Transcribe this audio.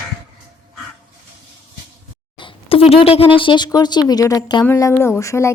তো ভিডিওটা এখানে শেষ করছি। ভিডিওটা কেমন লাগলো অবশ্যই লাইক।